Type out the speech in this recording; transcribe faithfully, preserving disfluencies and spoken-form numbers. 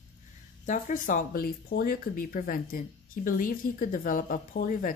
Doctor Salk believed polio could be prevented. He believed he could develop a polio vaccine.